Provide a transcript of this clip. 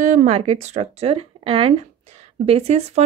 market structure and basis for